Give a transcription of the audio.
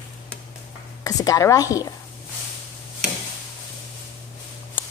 Because I got it right here.